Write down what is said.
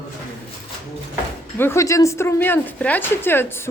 Вы хоть инструмент прячете отсюда?